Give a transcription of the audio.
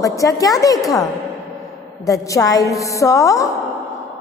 बच्चा क्या देखा? The child saw.